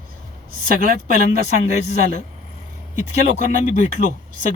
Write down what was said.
सगळ्यात पहिल्यांदा सांगायचं झालं, इतक्या लोकांना मी भेटलो.